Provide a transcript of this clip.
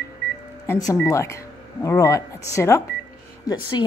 And some black. Alright, that's set up. Let's see.